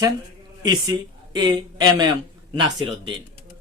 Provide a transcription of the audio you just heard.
EC AMM Nasir Uddin.